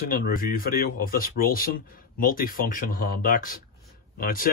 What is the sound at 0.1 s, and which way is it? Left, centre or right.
Speech, left.